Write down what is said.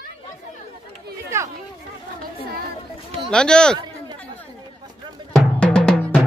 Lanjut.